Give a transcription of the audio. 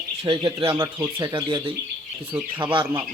সেই ক্ষেত্রে আমরা ঠোঁট সেকা দিয়ে দিই, কিছু খাবার।